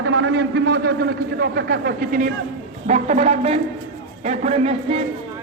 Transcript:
মাননীয় এমপি মহোদয়ের জন্য কিছুটা অপেক্ষা করছি, তিনি বক্তব্য রাখবেন। এরপরে মেসির।